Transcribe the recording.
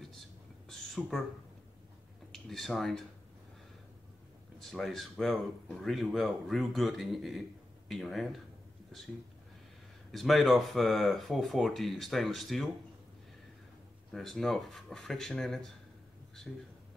It's super designed. It lays well, really well, real good in your hand. You can see it's made of 440 stainless steel. There's no friction in it. You can see.